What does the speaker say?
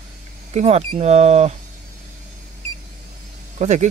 Kích hoạt có thể kích.